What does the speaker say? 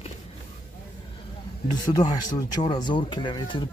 284 ҳазор километр.